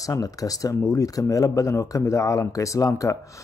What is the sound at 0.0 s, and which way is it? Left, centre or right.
Speech, left.